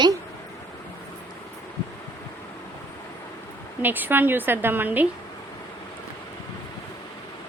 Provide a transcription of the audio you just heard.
Next one చూసేద్దామండి.